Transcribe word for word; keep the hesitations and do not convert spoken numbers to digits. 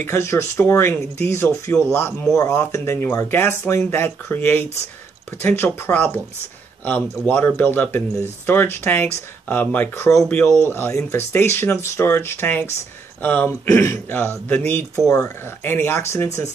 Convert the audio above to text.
Because you're storing diesel fuel a lot more often than you are gasoline, that creates potential problems. Um, water buildup in the storage tanks, uh, microbial uh, infestation of storage tanks, um, uh, the need for uh, antioxidants and